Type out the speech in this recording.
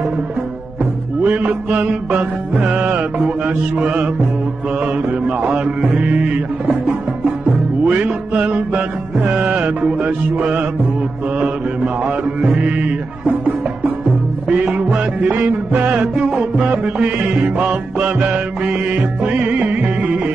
والقلب أخذات أشواق طار مع الريح، والقلب أخذات أشواق طار مع الريح. في الوتر باتوا قبلي ما الظلام يطيح.